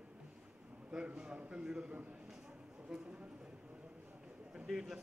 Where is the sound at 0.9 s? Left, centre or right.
Centre.